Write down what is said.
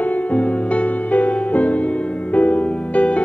(no speech)